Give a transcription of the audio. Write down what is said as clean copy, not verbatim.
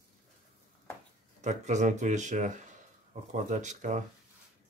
Tak prezentuje się okładeczka.